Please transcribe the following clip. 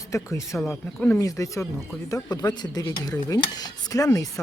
Такий салатник, вони, мені здається, однакові, да? По 29 гривень. Скляний.